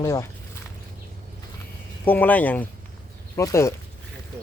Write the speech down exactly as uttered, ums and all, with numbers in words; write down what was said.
เลยวะ พวงมาลัยหยัง โรเตอร์